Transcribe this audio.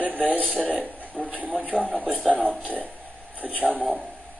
Dovrebbe essere l'ultimo giorno questa notte. Facciamo.